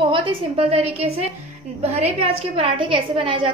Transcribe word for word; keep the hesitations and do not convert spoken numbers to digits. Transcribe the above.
बहुत ही सिंपल तरीके से हरे प्याज के पराठे कैसे बनाए जाते।